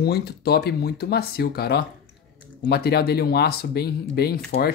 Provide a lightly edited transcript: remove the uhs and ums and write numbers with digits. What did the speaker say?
Muito top, muito macio, cara, ó. O material dele é um aço bem, bem forte.